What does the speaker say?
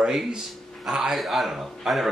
Phrase? I don't know. I never.